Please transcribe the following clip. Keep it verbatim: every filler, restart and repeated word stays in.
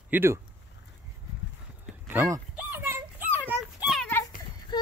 You do. Come on. I'm scared, I'm scared, I'm scared.